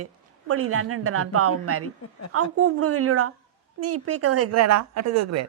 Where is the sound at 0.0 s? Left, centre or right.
Right.